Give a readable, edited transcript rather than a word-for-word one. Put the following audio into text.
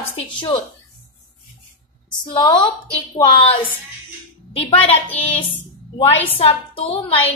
Substitute. Slope equals, di ba that is y sub 2 minus